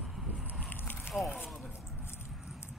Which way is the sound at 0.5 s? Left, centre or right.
Left.